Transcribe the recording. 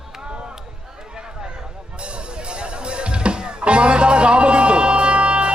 তোমাদের দ্বারা গাওয়াবো কিন্তু।